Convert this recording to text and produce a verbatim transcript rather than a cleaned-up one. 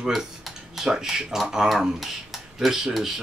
With such uh, arms. This is.